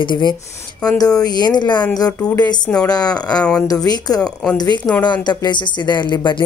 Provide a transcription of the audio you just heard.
ಇದ್ದೀವಿ. ಒಂದು ಏನಿಲ್ಲ ಅಂದರೂ 2 ಡೇಸ್ ನೋಡೋ, ಒಂದು ವೀಕ್ ನೋಡೋ ಅಂಥ ಪ್ಲೇಸಸ್ ಇದೆ ಅಲ್ಲಿ.